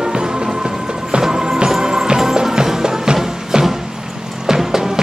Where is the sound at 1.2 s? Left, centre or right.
Centre.